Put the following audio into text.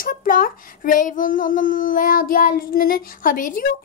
Çöpler. Raven Hanım'ın veya diğerlerinin haberi yok.